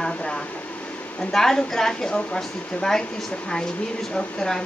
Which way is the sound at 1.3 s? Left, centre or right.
Centre.